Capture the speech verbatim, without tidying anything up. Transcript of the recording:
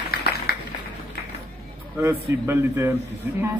Eh sì, belli tempi, sì.